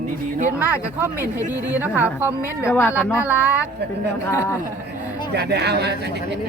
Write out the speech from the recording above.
เห็นมากกับคอมเมนต์ให้ดีๆนะคะ คอมเมนต์แบบน่ารักน่ารัก เป็นแนวทาง อย่าได้เอา